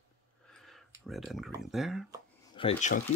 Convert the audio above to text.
Red and green there. Very chunky.